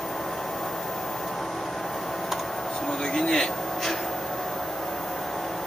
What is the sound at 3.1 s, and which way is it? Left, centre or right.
Speech, centre.